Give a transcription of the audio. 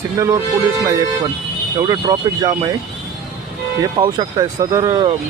सिग्नलवर पोलीस नाही एक पण, एवढं ट्रॅफिक जाम आहे. हे पाहू शकताय सदर.